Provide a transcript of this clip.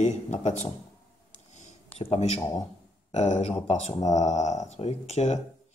N'a pas de son. C'est pas méchant, hein. Je repars sur ma truc.